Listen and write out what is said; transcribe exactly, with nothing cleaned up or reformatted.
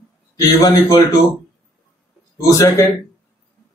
T one equal to two second.